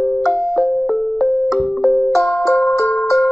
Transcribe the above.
(no speech)